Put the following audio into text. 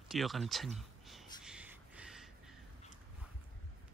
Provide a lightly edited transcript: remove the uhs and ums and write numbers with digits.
뛰어가는 찬이.